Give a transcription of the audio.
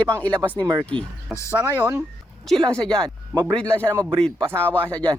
Pang ilabas ni Murky. Sa ngayon, chill lang siya dyan. Mag-breed lang siya na mag-breed. Pasawa siya dyan.